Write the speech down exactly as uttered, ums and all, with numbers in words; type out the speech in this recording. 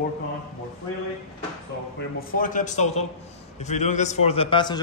Work on more freely. So we remove four clips total. If you're doing this for the passenger